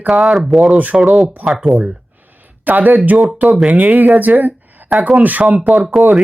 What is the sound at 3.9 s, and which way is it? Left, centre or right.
Speech, right.